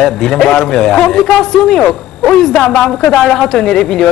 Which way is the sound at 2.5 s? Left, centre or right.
Left.